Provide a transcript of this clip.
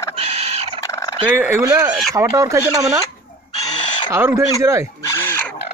তো এগুলা খাবার টাবার খাইতে নামে না, আবার উঠে নিজেরাই।